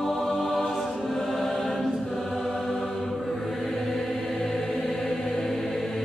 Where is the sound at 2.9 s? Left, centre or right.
Centre.